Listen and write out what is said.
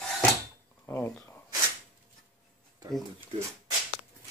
Вот. Так, ну теперь.